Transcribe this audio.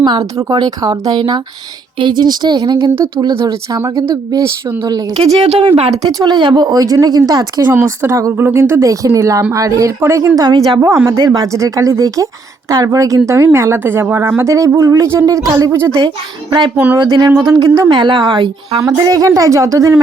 মারধর করে, খাবার দেয় না, এই জিনিসটা এখানে কিন্তু তুলে ধরেছে। আমার কিন্তু বেশ সুন্দর লেগেছে। যেহেতু আমি বাড়িতে চলে যাব, ওই জন্য কিন্তু আজকে সমস্ত ঠাকুরগুলো কিন্তু দেখে নিলাম। আর এরপরে কিন্তু আমি যাব আমাদের বাজারের কালী দেখে, তারপরে কিন্তু আমি মেলাতে যাব। আর আমাদের এই বুলবুলি চণ্ডীর কালী পুজোতে প্রায় 15 দিনের মতন কিন্তু মেলা হয়। আমাদের এখানটায় যতদিন।